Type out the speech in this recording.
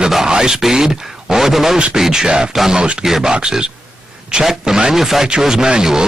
The high-speed or the low-speed shaft on most gearboxes. Check the manufacturer's manual.